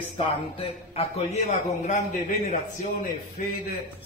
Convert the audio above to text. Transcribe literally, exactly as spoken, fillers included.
Protestante accoglieva con grande venerazione e fede.